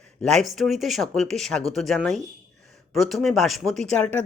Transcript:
Life স্টোরিতে সকলকে স্বাগত জানাই। প্রথমে বাসমতি চালটা।